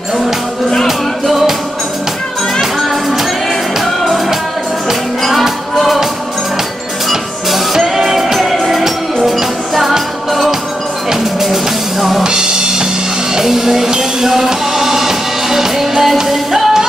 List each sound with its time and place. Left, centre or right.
0.8 s music: centre
3.8 s music: centre
5.4 s music: centre
7.1 s music: centre
11.4 s music: centre
12.2 s music: right
13.3 s music: centre